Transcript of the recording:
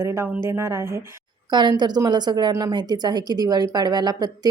लावून देणार आहे. कारण तर तुम्हाला सगळ्यांना माहितीच आहे की दिवाळी पाडव्याला प्रत्येक.